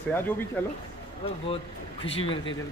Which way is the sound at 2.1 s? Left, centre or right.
Left.